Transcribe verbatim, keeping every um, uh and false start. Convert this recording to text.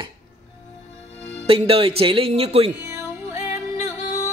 Tình đời Chế Linh Như Quỳnh.